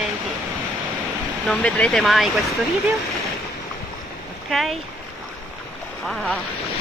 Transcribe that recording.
Non vedrete mai questo video. Ok? Wow.